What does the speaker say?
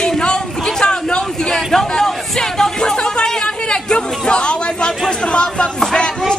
Nosy. Get y'all nosy ass. Don't know shit. Don't put somebody out here that give a fuck. Always gonna push the motherfuckers back.